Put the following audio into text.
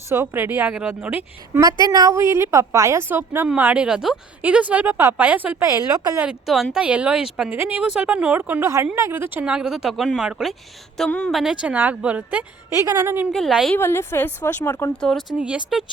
Soap ready ಆಗಿರೋದು ನೋಡಿ. ಮತ್ತು ನಾವು ಇಲ್ಲಿ ಪಪ್ಪಾಯ ಸೋಪ್ನ ಮಾಡಿರೋದು. ಇದು ಸ್ವಲ್ಪ ಪಪ್ಪಾಯ ಸ್ವಲ್ಪ ಯೆಲ್ಲೋ ಕಲರ್ ಇತ್ತು ಅಂತ ಯೆಲ್ಲೋ ಇಷ್ಟು ಬಂದಿದೆ. ನೀವು ಸ್ವಲ್ಪ ನೋಡಿಕೊಂಡು ಹಣ್ಣಾಗಿರೋದು ಚೆನ್ನಾಗಿರೋದು ತೊಗೊಂಡು ಮಾಡ್ಕೊಳ್ಳಿ, ತುಂಬಾ ಚೆನ್ನಾಗಿ ಬರುತ್ತೆ. ಈಗ ನಾನು ನಿಮಗೆ ಲೈವಲ್ಲಿ ಫೇಸ್ ವಾಶ್ ಮಾಡ್ಕೊಂಡು ತೋರಿಸ್ತೀನಿ ಎಷ್ಟು.